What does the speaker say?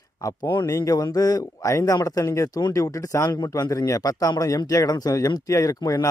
அப்போது நீங்கள் வந்து 5ஆம் இடத்தை நீங்கள் தூண்டி விட்டுட்டு சாமி கும்பிட்டு வந்துடுறீங்க. 10ஆம் இடம் எம்டியாக கிடந்து எம்டியாக இருக்கும்போது என்ன?